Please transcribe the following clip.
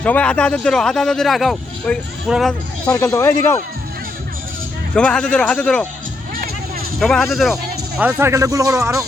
সবাই হাতে হাতে ধরো, হাতে হাতে ধরে আগাও। ওই পুরোটা সার্কেল তো এই দিকাও। সবাই হাতে ধরো, হাতে ধরো, সবাই হাতে ধরো, হাতে সার্কেলটা গুলো করো আরো।